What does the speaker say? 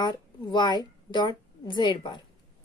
Y dot Z bar.